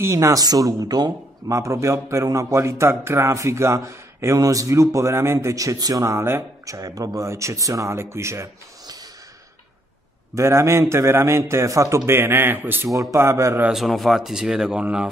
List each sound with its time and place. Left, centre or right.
0.0 s a man's voice: right
0.4 s speech: right
1.5 s a man's voice: right
4.4 s a man's voice: right
10.3 s a man's voice: right
12.1 s a man's voice: right
13.0 s a man's voice: right
13.7 s speech: centre